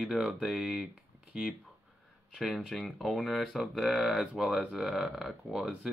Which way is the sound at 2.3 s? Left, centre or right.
Centre.